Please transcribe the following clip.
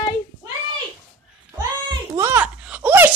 Wait! Wait! What? Wait!